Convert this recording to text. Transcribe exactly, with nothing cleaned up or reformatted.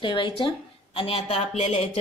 ठेवायच्या आणि आता आपल्याला याच्या.